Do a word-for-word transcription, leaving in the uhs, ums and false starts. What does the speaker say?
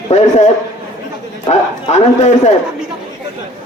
पैर साहेब, आ- आनंद पैर साहेब.